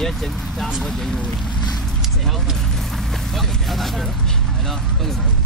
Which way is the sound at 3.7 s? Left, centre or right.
Centre.